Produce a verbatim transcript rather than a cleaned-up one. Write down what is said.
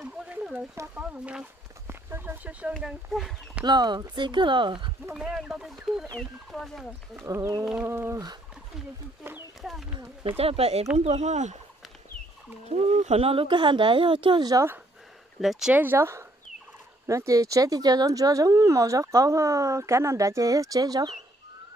Lo, gì cứ lo. Ồ. Rồi cho bà ấy bông bùa ha. Họ nó lúc cái hàng đấy cho rõ, là chế rõ. Nó chỉ chế thì cho nó rõ giống mà rõ có ha, cái nào đã chế chế rõ.